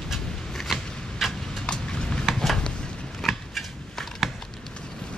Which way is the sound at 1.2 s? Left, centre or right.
Centre.